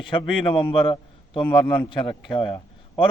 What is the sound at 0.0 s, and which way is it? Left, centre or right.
A man's voice, centre.